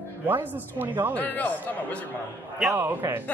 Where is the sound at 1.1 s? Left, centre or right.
Centre.